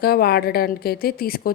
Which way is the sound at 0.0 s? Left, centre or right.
Left.